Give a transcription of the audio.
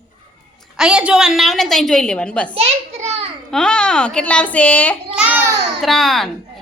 અહીંયા જોવાનું ના આવે ને ત્યાં જોઈ લેવાનું બસ. હા, કેટલા આવશે? ત્રણ.